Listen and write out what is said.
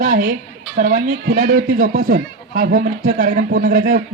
आहे. सर्वांनी खिलाडू वृत्ती जोपासून हा होम मिनिस्टर कार्यक्रम पूर्ण करायचा आहे.